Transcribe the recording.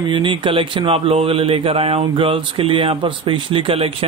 Unique collection मैं आप लोगों के लिए लेकर आया हूँ गर्ल्स के लिए यहाँ पर स्पेशली कलेक्शन।